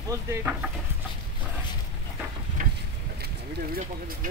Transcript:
Video.